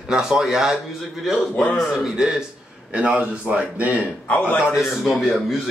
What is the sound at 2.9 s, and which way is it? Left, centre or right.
Speech, right.